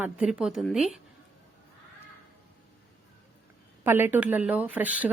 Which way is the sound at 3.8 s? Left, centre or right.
Centre.